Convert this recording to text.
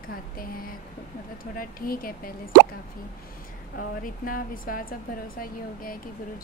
खाते हैं, मतलब थोड़ा ठीक है पहले से काफ़ी। और इतना विश्वास और भरोसा ये हो गया है कि गुरु।